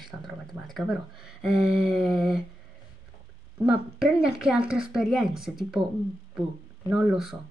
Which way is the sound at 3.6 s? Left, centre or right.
Centre.